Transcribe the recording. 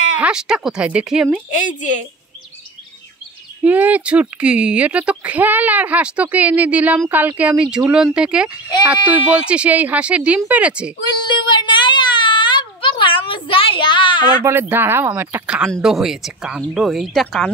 হাঁসটা কোথায় দেখি আমি? এই যে। এ ছুটকি, এটা তো খেলার হাঁস, তোকে এনে দিলাম কালকে আমি ঝুলন থেকে, আর তুই বলছিস এই হাঁসে ডিম পেড়েছে। আবার বলে দাঁড়াও আমার একটা কাণ্ড হয়েছে। কাণ্ড, এইটা কাণ্ড।